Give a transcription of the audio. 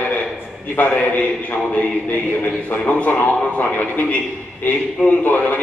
I pareri, diciamo, dei revisori non sono arrivati, quindi il punto della mia